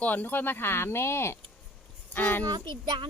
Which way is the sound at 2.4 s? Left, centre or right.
Right.